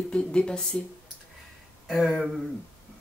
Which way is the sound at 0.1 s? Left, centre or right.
Centre.